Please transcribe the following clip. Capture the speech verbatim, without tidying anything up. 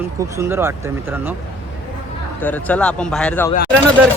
खूप सुंदर वाटतंय मित्रांनो. तर चला, आपण बाहेर जाऊया मित्रांनो. दर्शन.